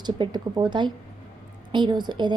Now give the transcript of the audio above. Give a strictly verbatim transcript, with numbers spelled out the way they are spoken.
తుడిచిపెట్టుకుపోతాయి. ఈరోజు ఏదైనా.